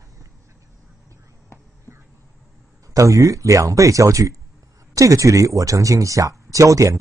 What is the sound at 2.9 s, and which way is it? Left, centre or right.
Speech, right.